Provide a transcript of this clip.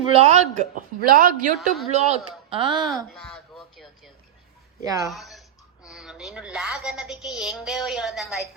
Vlog, YouTube vlog. ಹಾ. Okay. Yeah. ನೀನು log ಅನ್ನೋದಕ್ಕೆ ಹೆಂಗೆ ಹೇಳ್ದಂಗ ಆಯ್ತು.